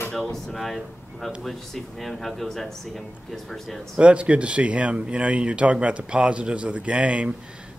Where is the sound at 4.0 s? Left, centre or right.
Right.